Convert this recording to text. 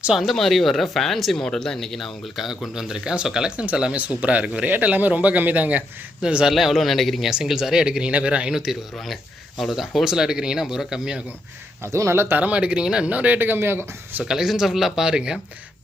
So அந்த மாதிரி வர்ற ஃபேன்சி மாடல் தான் இன்றைக்கி நான் உங்களுக்காக கொண்டு வந்திருக்கேன். ஸோ கலெக்ஷன்ஸ் எல்லாமே சூப்பராக இருக்கும். ரேட் எல்லாமே ரொம்ப கம்மி தாங்க. இந்த சார்லாம் எவ்வளோ நினைக்கிறீங்க? சிங்கிள் சாரே எடுக்கிறீங்கன்னா வெறும் 520 ரூபாங்க, அவ்வளோதான். ஹோல்சேலாக எடுக்கிறீங்கன்னா 50 ரூபா கம்மியாகும். அதுவும் நல்லா தரமாக எடுக்கிறீங்கன்னா இன்னும் ரேட்டு கம்மியாகும். ஸோ கலெக்ஷன்ஸை ஃபுல்லாக பாருங்கள்.